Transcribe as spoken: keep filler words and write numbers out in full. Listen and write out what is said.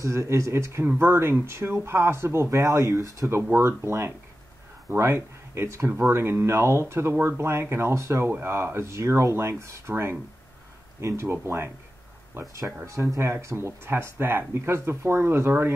Is, is it's converting two possible values to the word blank, right? It's converting a null to the word blank and also uh, a zero length string into a blank. Let's check our syntax and we'll test that. Because the formula is already